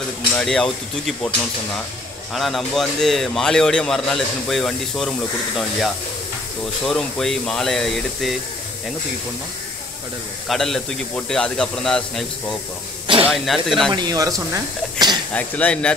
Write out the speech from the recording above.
அதுக்கு முன்னாடி அவுத்து தூக்கி போட்டணும்னு சொன்னான். ஆனால் நம்ம வந்து மாலையோடய மறுநாள் எடுத்துன்னு போய் வண்டி ஷோரூமில் கொடுத்துட்டோம் இல்லையா. ஸோ ஷோரூம் போய் மாலையை எடுத்து எங்கே தூக்கி போடணும்? கடலில் தூக்கி போட்டு அதுக்கப்புறம் தான் ஸ்னைப்ஸ் போக போகிறோம். இந்நேரத்துக்கு நான் மணி வர சொன்னேன். ஆக்சுவலாக இந்நேரத்துக்கு.